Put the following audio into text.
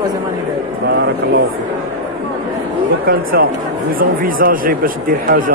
Troisième année. بارك الله فيك. دوكا انت vous envisagez باش دير حاجة.